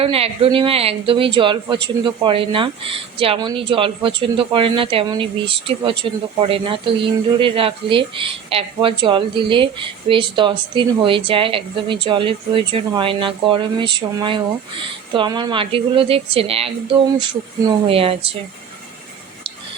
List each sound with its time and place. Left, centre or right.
0.0 s speech: right
17.8 s speech: right